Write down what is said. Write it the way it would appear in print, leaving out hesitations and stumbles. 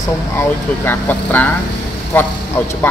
សូមឲ្យធ្វើការកត់ត្រាកត់ឲ្យច្បាស់។